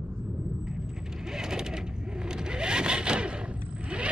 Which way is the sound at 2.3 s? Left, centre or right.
Right.